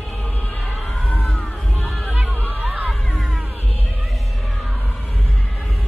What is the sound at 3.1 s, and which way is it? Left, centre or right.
Music, centre.